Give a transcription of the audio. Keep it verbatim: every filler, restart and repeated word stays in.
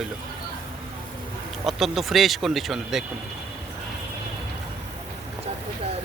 অত্যন্ত ফ্রেশ কন্ডিশনের, দেখুন।